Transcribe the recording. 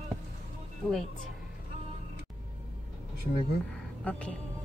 Wait. Shall I go? Okay.